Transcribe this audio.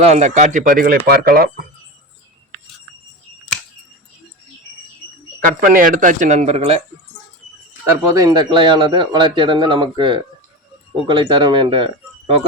அந்த காட்சி பதிவுகளை பார்க்கலாம். கட் பண்ணி எடுத்தாச்சு நண்பர்களே. தற்போது இந்த கிளையானது வளர்ச்சியடைந்து நமக்கு பூக்களை தரும் என்ற நோக்கம்.